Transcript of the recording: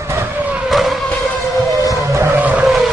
(no speech)